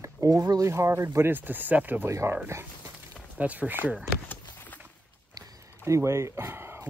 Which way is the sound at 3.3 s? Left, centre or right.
Right.